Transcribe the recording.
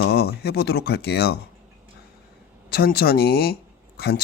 해보도록 할게요. 천천히.